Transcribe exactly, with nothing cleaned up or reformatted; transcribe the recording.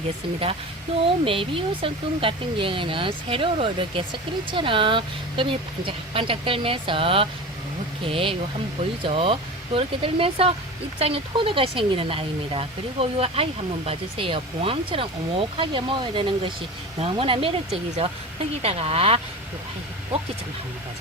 겠습니다. 요 메비우스 금 같은 경우에는 세로로 이렇게 스크린처럼 금이 반짝반짝 들면서 이렇게 요 한번 보이죠? 이렇게 들면서 잎장에 토드가 생기는 아이입니다. 그리고 요 아이 한번 봐주세요. 봉황처럼 오목하게 모여드는 것이 너무나 매력적이죠. 거기다가 요 아이 꼭지점 한번 봐주세요.